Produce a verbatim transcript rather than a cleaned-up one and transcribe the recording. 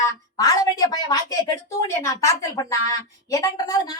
வாழ வேண்டிய பையன் வாழ்க்கையை கெடுத்தும் நீ நான் டார்ச்சர் பண்ணா என்னங்கிறனால நான்.